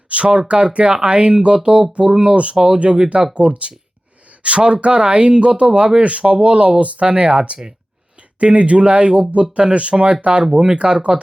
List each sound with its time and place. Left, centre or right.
0.1 s speech: right
6.2 s speech: right